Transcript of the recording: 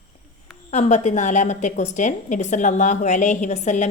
54-ാമത്തെ question, നബി സല്ലല്ലാഹു അലൈഹി വസല്ലം.